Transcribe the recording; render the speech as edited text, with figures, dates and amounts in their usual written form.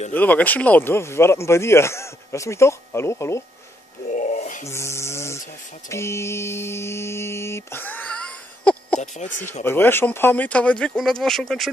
Das ist aber ganz schön laut, ne? Wie war das denn bei dir? Hörst du mich noch? Hallo, hallo? Boah, alter Vater. Piep. Das war jetzt nicht mal. Ich war ja schon ein paar Meter weit weg und das war schon ganz schön.